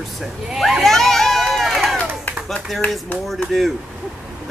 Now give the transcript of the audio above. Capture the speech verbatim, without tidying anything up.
Percent. Yes! But there is more to do.